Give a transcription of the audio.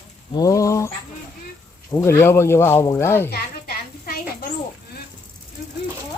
โอ้ ผมก็เหลียวเบิ่งอยู่ว่าเอาหม่องใด จานเอาจานใส่ให้บ่ลูก